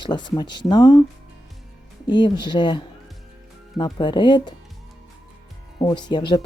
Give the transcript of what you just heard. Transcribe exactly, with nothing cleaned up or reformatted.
Смачна. І вже наперед. Ось я вже.